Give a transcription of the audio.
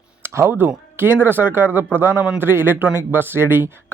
ಹೌದು, ಕೇಂದ್ರ ಸರ್ಕಾರದ ಪ್ರಧಾನಮಂತ್ರಿ ಎಲೆಕ್ಟ್ರಾನಿಕ್ ಬಸ್ ಯಡಿ.